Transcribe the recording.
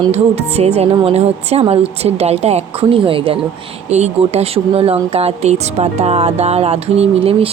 গন্ধ উঠছে যেন মনে হচ্ছে আমার উচ্ছের ডালটা এক্ষুনি হয়ে গেল। এই গোটা শুকনো লঙ্কা, তেজপাতা, আদা, রাঁধুনি মিলেমিশে।